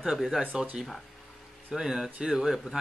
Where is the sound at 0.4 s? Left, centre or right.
Right.